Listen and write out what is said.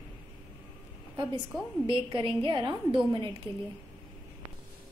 अब इसको बेक करेंगे अराउंड 2 मिनट के लिए।